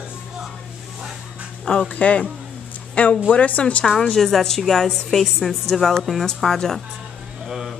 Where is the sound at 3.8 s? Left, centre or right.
Centre.